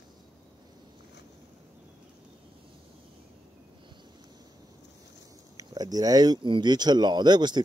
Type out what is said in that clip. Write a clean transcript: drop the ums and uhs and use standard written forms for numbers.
Beh, direi un 10 lode questi.